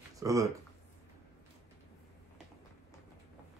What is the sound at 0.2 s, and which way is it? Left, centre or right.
Speech, centre.